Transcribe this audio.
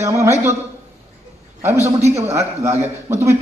आम्हाला माहीत होतं. आम्ही समोर ठीक आहे, 8-10 घ्या, मग तुम्ही.